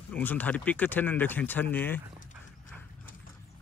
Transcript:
용순 다리 삐끗했는데 괜찮니?